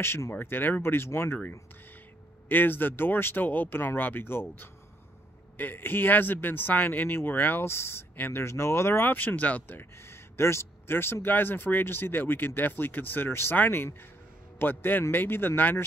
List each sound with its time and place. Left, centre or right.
0.3 s speech: left
2.4 s speech: left
9.0 s speech: left
9.7 s speech: left